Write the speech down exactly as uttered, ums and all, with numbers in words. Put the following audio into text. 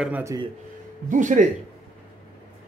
करना चाहिए। दूसरे।